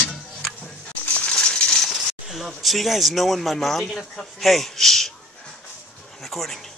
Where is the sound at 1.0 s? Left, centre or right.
Left.